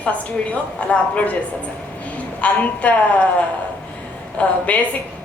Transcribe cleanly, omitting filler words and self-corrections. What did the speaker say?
First video అలా upload చేశాను sir. అంత బేసిక్.